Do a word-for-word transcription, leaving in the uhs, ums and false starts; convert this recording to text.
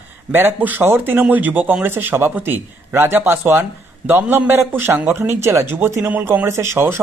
ব্যারাকপুর শহর তৃণমূল যুব কংগ্রেসের সভাপতি রাজা পাসওয়ান, দমদম ব্যারাকপুর সাংগঠনিক জেলা যুব তৃণমূল কংগ্রেসের সহ।